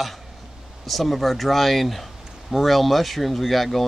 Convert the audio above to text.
Some of our drying morel mushrooms we got going.